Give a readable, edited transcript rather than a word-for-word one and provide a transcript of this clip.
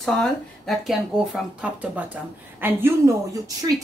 Tall that can go from top to bottom. And you know you treat.